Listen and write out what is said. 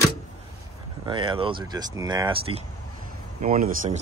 Oh yeah, those are just nasty. No wonder this thing's